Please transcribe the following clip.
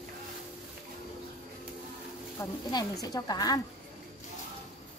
Còn những cái này mình sẽ cho cá ăn.